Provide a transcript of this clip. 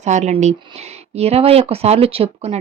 సార్లు అండి. 21 సార్లు చెప్పుకున్న.